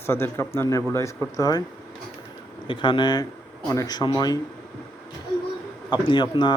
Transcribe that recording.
বাচ্চাদেরকে আপনার নেবুলাইজ করতে হয়। এখানে অনেক সময় আপনি আপনার।